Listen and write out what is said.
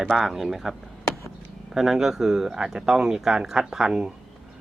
บ้างเห็นไหมครับ เพราะนั้นก็คืออาจจะต้องมีการคัดพันธุ์